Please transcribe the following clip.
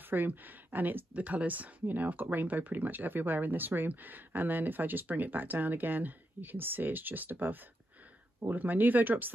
Room, and it's the colours, you know, I've got rainbow pretty much everywhere in this room. And then if I just bring it back down again, you can see it's just above all of my Nuvo drops.